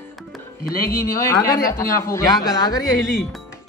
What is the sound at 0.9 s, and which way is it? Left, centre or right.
Speech, centre.